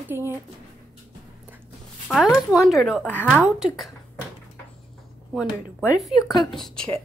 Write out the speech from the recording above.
Cooking it. I always wondered how to. Wondered what if you cooked chips?